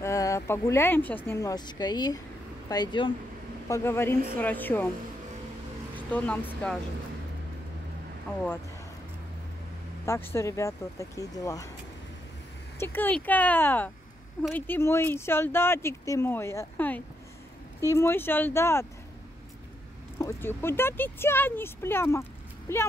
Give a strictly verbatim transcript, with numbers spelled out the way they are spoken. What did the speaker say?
Погуляем сейчас немножечко и пойдем поговорим с врачом, что нам скажет. Вот. Так что, ребята, вот такие дела. Тикулька! Ой, ты мой солдатик, ты мой. Ай, ты мой солдат. Ой, ты, куда ты тянешь прямо? Прямо.